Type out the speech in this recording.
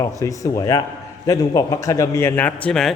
อกสวยๆอะแล้วหนูบอก macadamia nut ใช่ไหม